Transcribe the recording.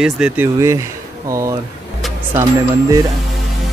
देते हुए और सामने मंदिर।